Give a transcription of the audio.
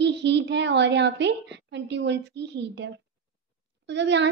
की हीट है और यहाँ पे 20 वोल्ट्स की हीट है। तो जब यहाँ